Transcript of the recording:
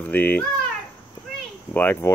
The black